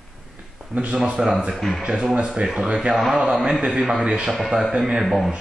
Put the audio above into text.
Non ci sono speranze qui, c'è solo un esperto che ha la mano talmente ferma che riesce a portare a termine il bonus.